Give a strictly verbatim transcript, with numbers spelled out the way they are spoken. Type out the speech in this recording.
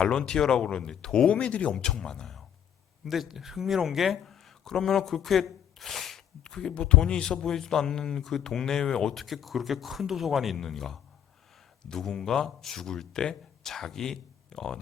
Volunteer라고 그러는데 도우미들이 엄청 많아요. 근데 흥미로운 게 그러면 그렇게 그게 뭐 돈이 있어 보이지도 않는 그 동네에 어떻게 그렇게 큰 도서관이 있는가? 누군가 죽을 때 자기 어,